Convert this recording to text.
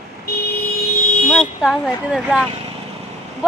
मस्त असं आहे तिथं जा.